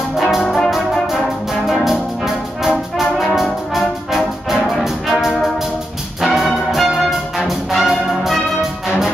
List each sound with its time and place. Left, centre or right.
0.2 s music: centre
3.3 s brass instrument: centre
6.2 s music: centre